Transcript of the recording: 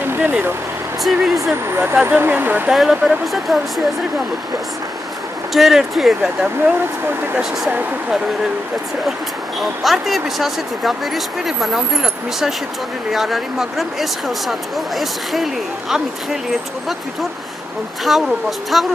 იმდენი, რომ ცივილიზებულად, ადამიანურად დაელაპარაკოს და თავისი აზრი გამოთქვას. ჯერ ერთი ეგა და მეორეც პოლიტიკაში საერთოდ არ ვერევი უკაცრავად. პარტიების ასეთი დაპირისპირება ნამდვილად მიზანშეწონილი არ არის, მაგრამ ეს ხელს აწყობს, ამით ხელი ეწყობა თვითონ მთავრობას.